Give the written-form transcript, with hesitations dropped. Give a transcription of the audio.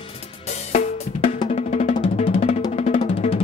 (no speech)